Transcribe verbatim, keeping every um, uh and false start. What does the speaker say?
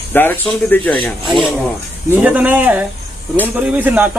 Direction ବି ଦେଇଛେ ଆଜ୍ଞା। ଆଜ୍ଞା ଆଜ୍ଞା ନିଜେ ତ ନେ ରୋଲ କରିବି ସେ ନାଟକ।